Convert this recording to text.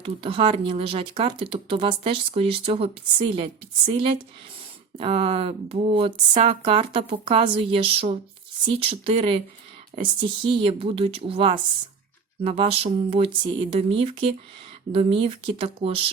Тут гарні лежать карти, тобто вас теж, скоріш всього, підсилять, бо ця карта показує, що всі чотири стихії будуть у вас на вашому боці, і домівки також.